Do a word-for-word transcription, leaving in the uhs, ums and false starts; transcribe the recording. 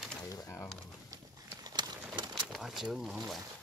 Đây các bạn ơi, quá sướng luôn các bạn.